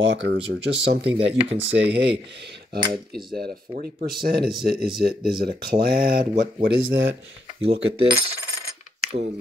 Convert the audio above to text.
Walkers, or just something that you can say, hey, is that a 40%? Is it a clad? What is that? You look at this, boom,